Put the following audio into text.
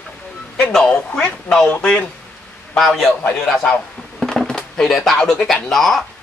Cái độ khuyết đầu tiên bao giờ cũng phải đưa ra sau. Thì để tạo được cái cảnh đó.